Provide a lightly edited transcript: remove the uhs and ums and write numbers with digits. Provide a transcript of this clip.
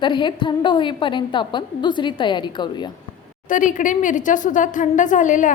तर हे थंड होईपर्यंत आपण दुसरी तयारी करूया. तर इकडे मिरच्यासुद्धा थंड झालेल्या.